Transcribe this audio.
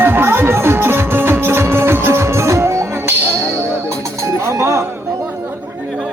હા.